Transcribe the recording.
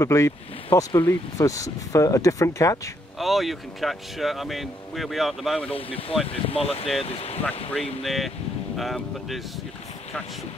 Possibly for a different catch? Oh, you can catch, I mean, where we are at the moment, Alderney Point, there's mullet there, there's black bream there, but you can catch